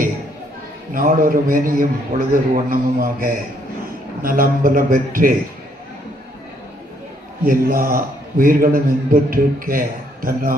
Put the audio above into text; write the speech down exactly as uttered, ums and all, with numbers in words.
நாளொரு மேனியும் பொழுதொரு வண்ணமுமாக நலம்பல பெற்று எல்லா உயிர்களும் இன்புற்றிருக்க தன்னா.